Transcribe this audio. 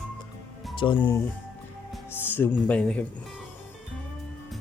จน ซึมไปนะครับ